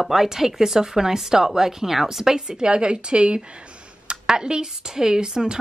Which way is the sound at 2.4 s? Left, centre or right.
Right.